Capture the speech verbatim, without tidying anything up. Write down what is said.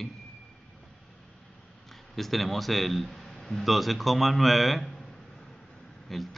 Entonces tenemos el doce coma nueve, el